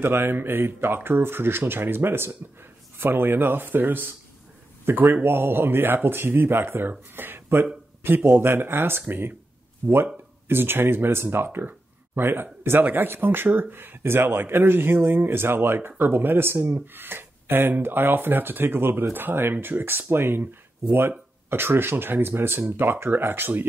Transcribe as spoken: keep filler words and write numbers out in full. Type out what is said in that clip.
That I'm a doctor of traditional Chinese medicine. Funnily enough, there's the Great Wall on the Apple T V back there. But people then ask me, what is a Chinese medicine doctor, right? Is that like acupuncture? Is that like energy healing? Is that like herbal medicine? And I often have to take a little bit of time to explain what a traditional Chinese medicine doctor actually